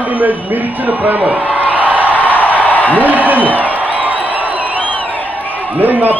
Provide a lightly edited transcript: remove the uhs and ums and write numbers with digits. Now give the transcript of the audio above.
Image మీరిచ్చిన ప్రేమ, మీరిచ్చింది. నేను నా